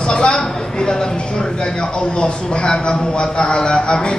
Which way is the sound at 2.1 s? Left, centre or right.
Left.